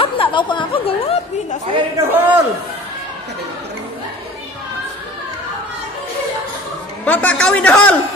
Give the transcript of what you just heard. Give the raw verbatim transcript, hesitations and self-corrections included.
Nggak tahu kenapa gelap, nggak Fire in the hole. Bapak kau in the hole.